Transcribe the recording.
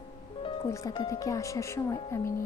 কলকাতা থেকে আসার সময় আমি নিয়ে